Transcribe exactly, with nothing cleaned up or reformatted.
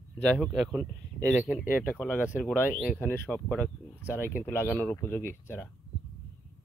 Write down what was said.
যাই হোক, এখন এই দেখেন এটা কলা গাছের গোড়ায় এখানে সব কটা চারাই কিন্তু লাগানোর উপযোগী চারা।